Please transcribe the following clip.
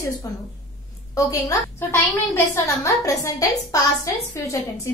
Use பண்ணுவோம். ஓகேங்களா? So time line பேஸ்டா நம்ம present tense, past tense, future tense.